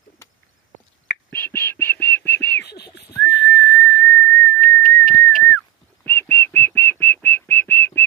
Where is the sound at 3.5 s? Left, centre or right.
Left.